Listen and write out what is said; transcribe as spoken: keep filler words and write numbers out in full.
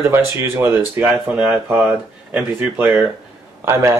Device you're using, whether it's the iPhone, the iPod, M P three player, iMac.